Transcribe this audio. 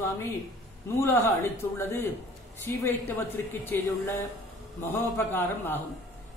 சுவாமி நூலாக அளித்துள்ளது ஸ்ரீவைஷ்ணவத்திற்கு செய்துள்ள மகோபகாரம் ஆகும்.